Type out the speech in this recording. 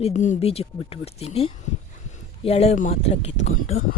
ಇದನ್ನ ಬೀಜಕ್ಕೆ ಬಿಟ್ಬಿಡ್ತೀನಿ. ಎಳೆ ಮಾತ್ರ ಕಿತ್ಕೊಂಡು.